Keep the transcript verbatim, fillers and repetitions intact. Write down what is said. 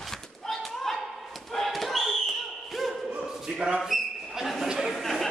Di karate.